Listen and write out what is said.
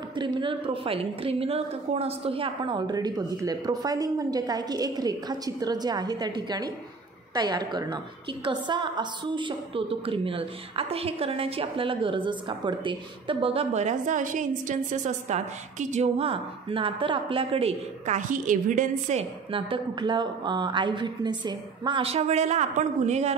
Criminal profiling, criminal कोण असतो हे आपण ऑलरेडी बघितलं आहे. प्रोफायलिंग म्हणजे काय की एक रेखाचित्र जे आहे त्या ठिकाणी तयार करणं की कसा असू शकतो तो क्रिमिनल. आता हे करण्याची आपल्याला गरजच का पडते? तर बघा, बऱ्याचदा असे इन्स्टन्सेस असतात की जेव्हा ना तर आपल्याकडे काही एव्हिडन्स आहे, ना तर कुठला I witness आहे. मग अशा वेळेला आपण गुन्हेगार.